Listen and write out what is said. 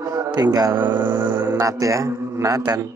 Tinggal nat ya, nat dan.